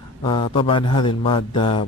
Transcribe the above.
طبعا هذه المادة.